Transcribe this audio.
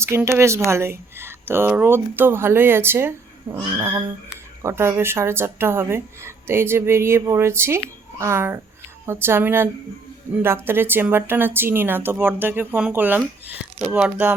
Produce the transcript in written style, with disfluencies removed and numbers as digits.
স্ক্রিনটা বেশ ভালোই। তো রোদ তো ভালোই আছে। এখন কটা হবে, 4:30 হবে। তো এই যে বেরিয়ে পড়েছি। আর হচ্ছে আমি না ডাক্তারের চেম্বারটা না চিনি না, তো বড়দাকে ফোন করলাম, তো বড়দা।